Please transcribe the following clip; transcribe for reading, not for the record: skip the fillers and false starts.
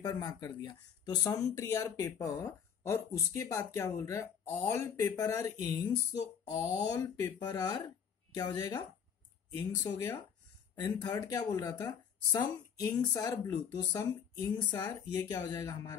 Mark कर दिया। तो some tree are paper, और उसके बाद क्या बोल रहा है, all paper are inks, तो all paper are क्या हो जाएगा, इंक्स हो गया। एंड थर्ड क्या बोल रहा था, सम inks are blue, तो सम इंक्स are, ये क्या हो जाएगा हमारा।